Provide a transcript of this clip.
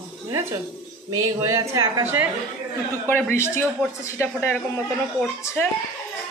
বুঝেছো? মেঘ হয়ে আছে আকাশে, টুকটুক করে বৃষ্টিও পড়ছে, ছিটা ফোটা এরকম মতনও পড়ছে।